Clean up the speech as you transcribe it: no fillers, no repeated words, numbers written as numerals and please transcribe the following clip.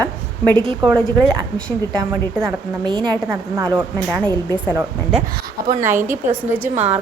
Medical കോളേജുകളിൽ admission കിട്ടാൻ വേണ്ടിയിട്ട് നടത്തുന്ന, മെയിനായിട്ട് നടത്തുന്ന അലോട്ട്മെൻറ്റാണ് LBS allotment. അപ്പോൾ 90% മാർക്ക്.